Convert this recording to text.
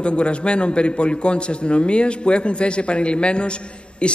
Των κουρασμένων περιπολικών της αστυνομίας που έχουν θέσει επανειλημμένως.